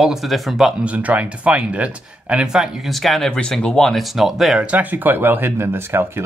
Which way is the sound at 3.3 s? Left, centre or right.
Centre.